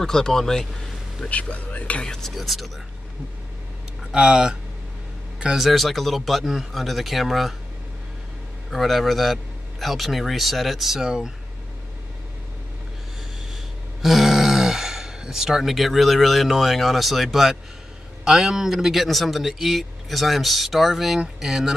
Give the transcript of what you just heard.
Clip on me, which, by the way, okay, it's still there. Because there's like a little button under the camera or whatever that helps me reset it, so it's starting to get really, really annoying, honestly. But I am going to be getting something to eat because I am starving, and then